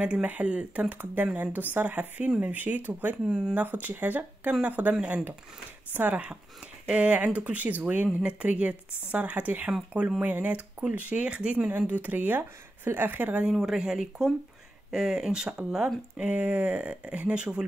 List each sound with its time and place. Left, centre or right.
0.0 s speech: right
3.3 s speech: centre
3.6 s speech: right
6.9 s speech: right
11.2 s speech: centre
11.5 s speech: right
13.5 s speech: centre
16.2 s speech: right